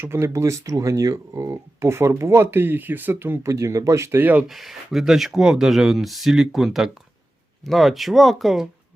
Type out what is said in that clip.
Щоб вони були стругані, пофарбувати їх і все тому подібне. Бачите, я от ледачкував, навіть силікон так начвакав.